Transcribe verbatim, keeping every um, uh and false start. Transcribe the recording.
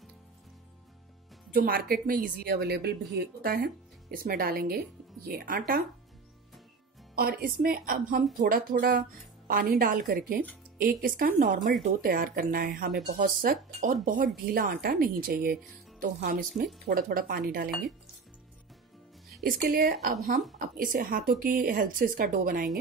जो मार्केट में easily available भी होता है। इसमें डालेंगे ये आटा और इसमें अब हम थोड़ा थोड़ा पानी डाल करके एक इसका नॉर्मल डो तैयार करना है। हमें बहुत सख्त और बहुत ढीला आटा नहीं चाहिए, तो हम इसमें थोड़ा थोड़ा पानी डालेंगे। इसके लिए अब हम इसे हाथों की हेल्प से इसका डो बनाएंगे।